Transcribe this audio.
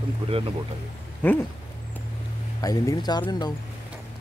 ഇവരുടെ തന്നെ ബോട്ടായി. അതിനെന്തെങ്കിലും ചാർജ് ഉണ്ടാവും.